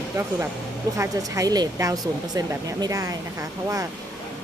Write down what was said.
ก็คือแบบลูกค้าจะใช้ rate ดาวน์0%แบบนี้ไม่ได้นะคะ เพราะว่า